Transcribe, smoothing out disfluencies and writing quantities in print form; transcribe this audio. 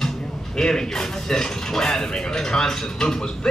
Hearing your incessant blathering on a constant loop was